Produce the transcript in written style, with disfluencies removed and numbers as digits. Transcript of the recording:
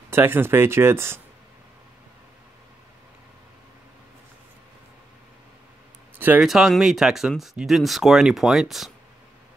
Texans, Patriots. So you're telling me, Texans, you didn't score any points?